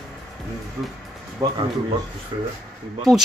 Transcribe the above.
Тут бак, а тут бак пустой, да?